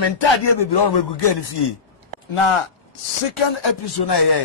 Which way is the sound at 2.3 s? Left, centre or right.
Left.